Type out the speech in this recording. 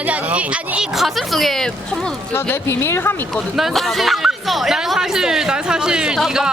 아니 이 가슴 속에 한 번. 나 내 비밀함 있거든. 난 사실 네가.